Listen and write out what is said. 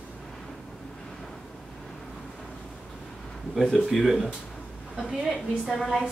Where's the period? No? A period, we sterilize.